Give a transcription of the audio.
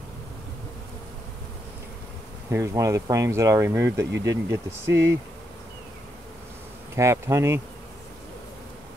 Here's one of the frames that I removed that you didn't get to see. Capped honey.